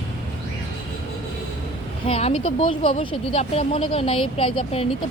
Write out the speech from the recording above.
হ্যাঁ, আমি তো বসবো অবশ্যই, যদি আপনারা মনে করেন না এই প্রাইস আপনারা নিতে।